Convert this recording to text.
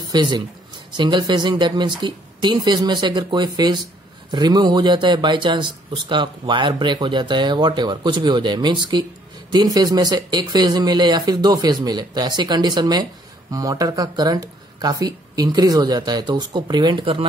Phasing. Single phasing that means कि तीन phase में से अगर कोई फेज रिमूव हो जाता है बाय चांस, उसका वायर ब्रेक हो जाता है, what ever कुछ भी हो जाए, मीन्स कि तीन फेज में से एक फेज मिले या फिर दो फेज मिले, तो ऐसी कंडीशन में मोटर का करंट काफी इंक्रीज हो जाता है। तो उसको प्रिवेंट करना।